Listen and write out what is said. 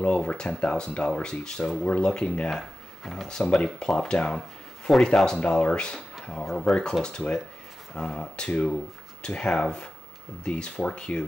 Over $10,000 each. So we're looking at somebody plop down $40,000 or very close to it to have these four cubes.